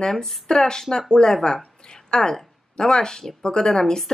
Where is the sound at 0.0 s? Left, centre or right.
Centre.